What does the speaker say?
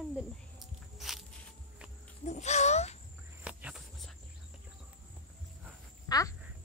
Doon. Doon pa. Yapos mo sa akin. Ah?